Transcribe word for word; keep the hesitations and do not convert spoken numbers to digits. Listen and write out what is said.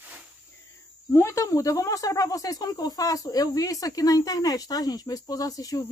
Muita muda. Eu vou mostrar pra vocês como que eu faço. Eu vi isso aqui na internet, tá, gente? Meu esposo assistiu o